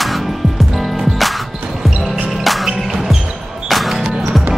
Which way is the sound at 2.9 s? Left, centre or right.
Centre.